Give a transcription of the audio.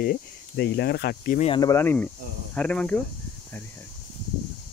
දැන් ඊළඟට කට්ටිය මේ යන්න බලන් ඉන්නේ. හරිනේ මං කිව්වා? හරි හරි.